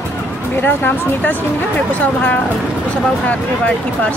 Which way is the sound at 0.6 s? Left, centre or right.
Left.